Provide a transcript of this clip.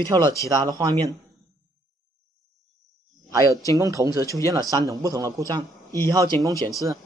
跳了其他的画面。还有监控同时出现了3种不同的故障。1号监控显示。